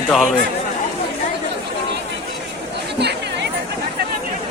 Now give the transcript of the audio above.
হবে।